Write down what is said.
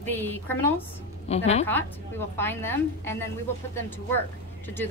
The criminals that are caught, we will find them, and then we will put them to work to do.